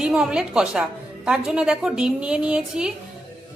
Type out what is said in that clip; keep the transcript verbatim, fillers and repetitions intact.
ডিম অমলেট কষা। তার জন্য দেখো ডিম নিয়ে নিয়েছি।